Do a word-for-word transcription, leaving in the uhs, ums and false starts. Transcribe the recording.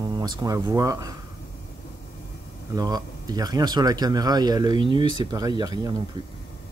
Est-ce qu'on la voit? Alors, il n'y a rien sur la caméra et à l'œil nu, c'est pareil, il n'y a rien non plus.